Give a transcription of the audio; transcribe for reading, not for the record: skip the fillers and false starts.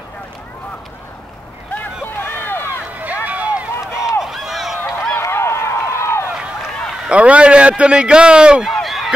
All right, Anthony, go!